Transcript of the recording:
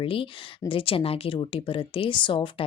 ಅಂದರೆ ಚೆನ್ನಾಗಿ ರೋಟಿ ಬರುತ್ತೆ, ಸಾಫ್ಟ್.